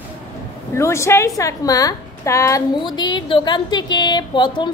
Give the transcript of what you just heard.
লুসাই চাকমা তার মুদির দোকান থেকে প্রথম।